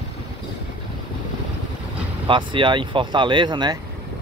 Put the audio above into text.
Passear em Fortaleza, né?